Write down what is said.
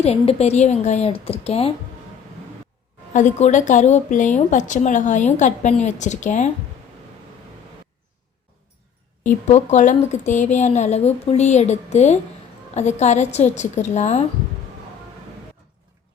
2 பெரிய வெங்காயம் எடுத்திருக்கேன். அது கூட கருவேப்பிலையும் பச்சை மிளகாயும் கட் பண்ணி வச்சுருக்கேன். இப்போது குழம்புக்கு தேவையான அளவு புளி எடுத்து அதை கரைச்சி வச்சுக்கிடலாம்.